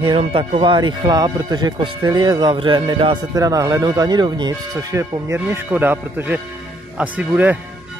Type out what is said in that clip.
Jenom taková rychlá, protože kostel je zavřen, nedá se teda nahlédnout ani dovnitř, což je poměrně škoda, protože asi bude